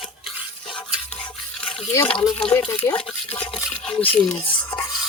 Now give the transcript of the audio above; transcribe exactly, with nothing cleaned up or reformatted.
দিয়ে ভালোভাবে এটাকে মিশিয়ে নেব।